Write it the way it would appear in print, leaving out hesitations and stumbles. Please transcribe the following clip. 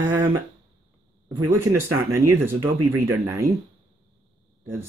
If we look in the start menu, there's Adobe Reader 9. There's